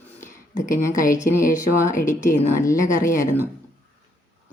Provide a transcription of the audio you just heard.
ഇതൊക്കെ ഞാൻ കഴിച്ചതിന് ശേഷമാണ് എഡിറ്റ് ചെയ്യുന്നത്. നല്ല കറിയായിരുന്നു.